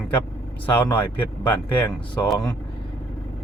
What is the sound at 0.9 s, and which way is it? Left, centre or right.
Speech, centre.